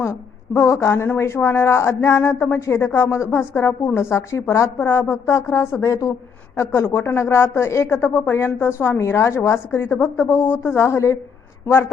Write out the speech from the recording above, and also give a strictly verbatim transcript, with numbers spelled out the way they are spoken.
भवकानन वैश्वानरा अज्ञान तमछेदका भास्करा पूर्ण साक्षी परात्परा भक्त अखरा सदयतु. अक्कलकोट नगरात एक तप पर्यंत स्वामी राज वास करीत भक्त बहुत जाहले. वार्ता.